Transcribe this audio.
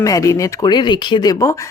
Marinate করে রেখে দেব।